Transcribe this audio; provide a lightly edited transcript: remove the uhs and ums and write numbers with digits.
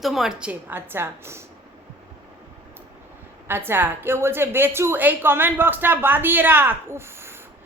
মারছে। আচ্ছা আচ্ছা, কেউ বলছে বেচু এই কমেন্ট বক্সটা বাদিয়ে রাখ। উফ।